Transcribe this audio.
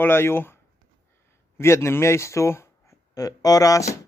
Oleju w jednym miejscu oraz.